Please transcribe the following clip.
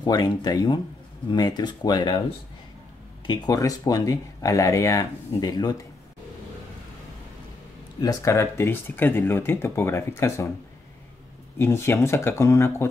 41 metros cuadrados, que corresponde al área del lote. Las características del lote topográficas son: iniciamos acá con una cota.